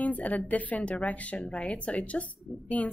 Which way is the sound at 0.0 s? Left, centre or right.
Left.